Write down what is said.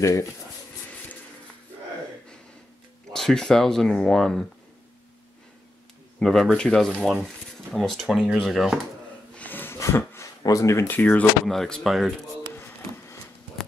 Date. 2001. November 2001. Almost 20 years ago. Wasn't even 2 years old when that expired.